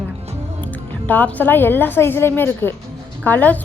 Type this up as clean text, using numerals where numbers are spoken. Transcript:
Tops எல்லாம் எல்லா சைஸ்லேயுமே இருக்குது. கலர்ஸ்.